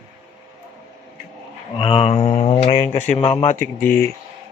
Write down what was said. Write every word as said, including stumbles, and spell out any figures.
Ang ngayon kasi mga matik, di.